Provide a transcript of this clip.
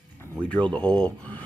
We drilled a hole.